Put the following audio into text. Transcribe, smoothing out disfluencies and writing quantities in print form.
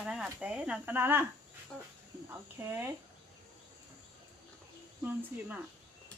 Này là té là cái nào nè. Ok. Ngon gì mà.